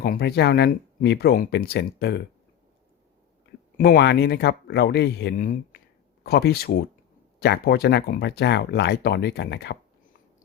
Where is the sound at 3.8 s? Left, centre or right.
Left.